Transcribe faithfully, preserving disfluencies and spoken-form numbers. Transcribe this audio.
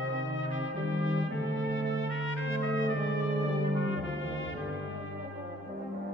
(no speech)